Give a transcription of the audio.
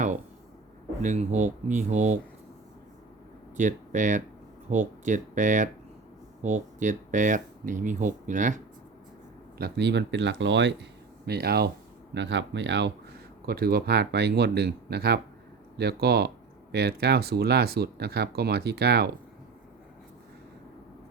9 1 6 มี 6 7 8 6 7 8 6 7 8 นี่มี 6 อยู่นะ หลักนี้มันเป็นหลักร้อยไม่เอานะครับ ไม่เอาก็ถือว่าพลาดไปงวดหนึ่งนะครับ แล้วก็ 890 ล่าสุดนะครับ ก็มาที่ 9